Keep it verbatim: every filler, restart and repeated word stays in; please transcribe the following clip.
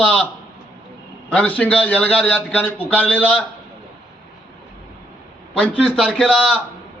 रणशिंग एल्गार या ठिकाणी पुकारलेला. पंचवीस तारखेला.